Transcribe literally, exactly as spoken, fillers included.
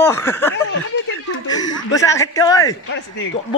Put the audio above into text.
Masakit ka, oy. Tukbo.